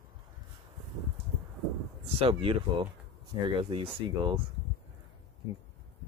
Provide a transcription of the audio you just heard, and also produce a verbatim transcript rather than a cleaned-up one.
It's so beautiful. Here goes these seagulls.